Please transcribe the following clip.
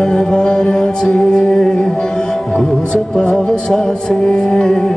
वाऱ्याचे गुज पावसाचे.